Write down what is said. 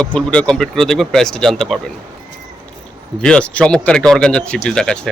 Full video complete করে দেখবেন, প্রাইসটা জানতে পারবেন। ভিউয়ার্স, চমৎকার একটা organza three piece দেখাচ্ছে।